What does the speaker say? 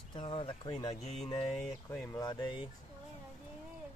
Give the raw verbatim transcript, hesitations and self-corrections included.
To takový nadějnej, takový mladý. Takový nadějný.